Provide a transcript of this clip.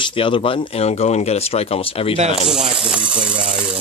The other button, and I'll go and get a strike almost every time. That's the lack of the replay value.